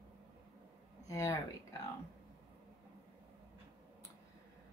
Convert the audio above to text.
There we go.